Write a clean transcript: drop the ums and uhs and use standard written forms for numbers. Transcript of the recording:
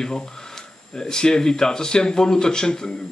Si è evitato, si è voluto.